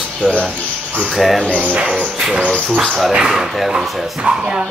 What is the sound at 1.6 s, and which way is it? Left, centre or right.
Bird, right.